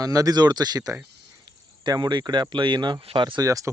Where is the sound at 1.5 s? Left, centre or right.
Right.